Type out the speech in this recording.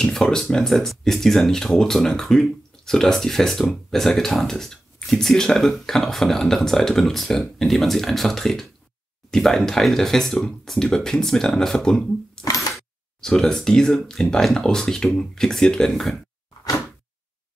Forestman setzt, ist dieser nicht rot, sondern grün, sodass die Festung besser getarnt ist. Die Zielscheibe kann auch von der anderen Seite benutzt werden, indem man sie einfach dreht. Die beiden Teile der Festung sind über Pins miteinander verbunden, sodass diese in beiden Ausrichtungen fixiert werden können.